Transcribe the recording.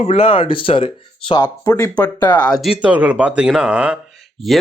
விழா அடிச்சிட்டாரு. ஸோ அப்படிப்பட்ட அஜித் அவர்கள் பார்த்தீங்கன்னா.